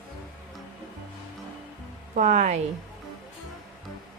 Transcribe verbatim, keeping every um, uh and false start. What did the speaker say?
Five.